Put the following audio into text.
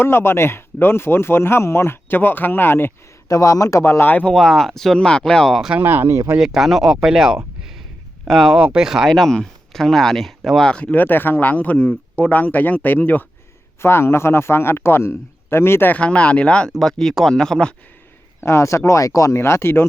นแล้วบัดนี้ โดนฝน ฝนฮ่ำหมด เฉพาะข้างหน้านี่ แต่ว่ามันก็บ่หลาย เพราะว่าส่วนมากแล้วข้างหน้านี่พ่อใหญ่การเอาออกไปแล้ว เอาออกไปขายนำข้างหน้านี่ แต่ว่าเหลือแต่ข้างหลังพุ้น โกดังก็ยังเต็มอยู่ ฟางเนาะครับเนาะ ฟางอัดก้อน แต่มีแต่ข้างหน้านี่ละ บ่กี่ก้อนนะครับเนาะ สัก 100 ก้อนนี่ละที่โดน